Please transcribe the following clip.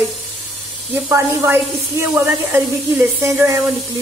ये पानी वाइट इसलिए हुआ है कि अरबी की लस्सें जो है वो निकली।